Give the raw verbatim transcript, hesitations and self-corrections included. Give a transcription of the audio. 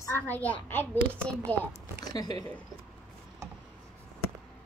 Oh yeah, I missed it.